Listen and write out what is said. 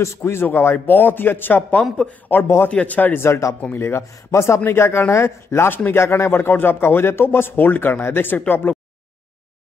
Squeeze होगा भाई, बहुत ही अच्छा पंप और बहुत ही अच्छा रिजल्ट आपको मिलेगा। बस आपने क्या करना है, लास्ट में क्या करना है, वर्कआउट जब आपका हो जाए तो बस होल्ड करना है। देख सकते हो आप लोग।